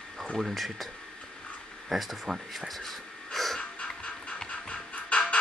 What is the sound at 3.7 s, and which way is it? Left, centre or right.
Music, left.